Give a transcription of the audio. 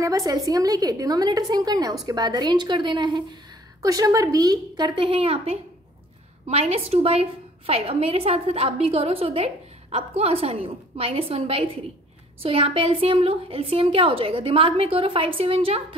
है, बस एलसीएम लेके डिनोमिनेटर सेम करना है, उसके बाद अरेंज कर देना है। Question number B करते हैं यहाँ पे -2/5। अब मेरे साथ साथ आप भी करो सो that आपको आसानी हो। -1/3। सो यहाँ पे एलसीएम लो, एलसीएम क्या हो जाएगा, दिमाग में करो, 5 7 जा।